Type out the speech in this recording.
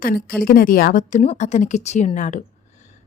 తనకు కలిగినది యావత్తును అతనికిచ్చియున్నాడు.